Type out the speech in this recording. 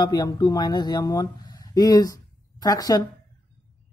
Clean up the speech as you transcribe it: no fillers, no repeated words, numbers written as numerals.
Of M2 minus M1 is fraction.